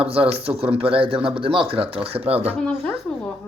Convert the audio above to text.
Зараз цукром перейде, вона буде мокра трохи, правда? Вона вже зволога.